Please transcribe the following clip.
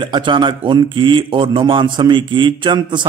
अचानक उनकी और नुमान समी की चंद।